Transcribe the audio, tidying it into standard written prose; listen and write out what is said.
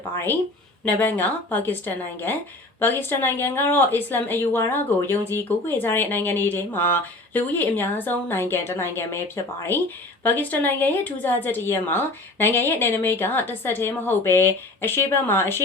ပါတယ်။နံပါတ်5ပါကစ္စတန်နိုင်ငံ။ပါကစ္စတန်နိုင်ငံကတော့အစ္စလာမ်အယူဝါဒကိုယုံကြည်ကိုးကွယ်ကြတဲ့နိုင်ငံတွေထဲမှာလူဦးရေအများဆုံးနိုင်ငံတစ်နိုင်ငံပဲဖြစ်ပါတယ်။ပါကစ္စတန်နိုင်ငံရဲ့ထူးခြားချက်တစ်ရပ်မှာနိုင်ငံရဲ့နယ်နိမိတ်ကတစ်ဆက်တည်းမဟုတ်ဘဲအရှေ့ဘက်မှာအရှေ့